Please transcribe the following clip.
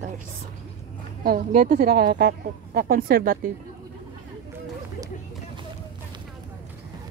Oh, ganito sila ka-conservative.